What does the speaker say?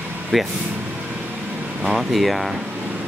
Việt. Đó thì.